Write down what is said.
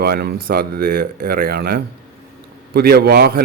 സാധ്യത ഏറെയാണ്. പുതിയ വാഹന.